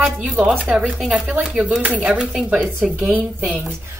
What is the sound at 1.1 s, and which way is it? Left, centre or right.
A woman's voice, right.